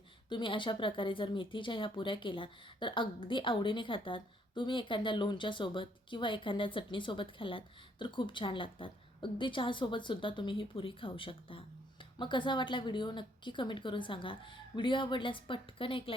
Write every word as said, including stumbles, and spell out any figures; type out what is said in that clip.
तुम्ही अशा प्रकारे जर मेथीच्या ह्या पुऱ्या केला तर अगदी आवडीने खातात. तुम्ही एखाद्या लोणच्यासोबत किंवा एखाद्या चटणीसोबत खाल्लात तर खूप छान लागतात. अगदी चहासोबतसुद्धा तुम्ही ही पुरी खाऊ शकता. मग कसा वाटला व्हिडिओ नक्की कमेंट करून सांगा. व्हिडिओ आवडल्यास पटकन एक लाईक.